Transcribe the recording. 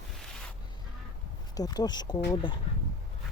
Та то шкода.